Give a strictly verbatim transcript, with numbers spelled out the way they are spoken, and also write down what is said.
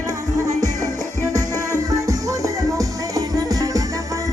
อยู่นานๆไปหัวใจจะคงไม่ได้จะไป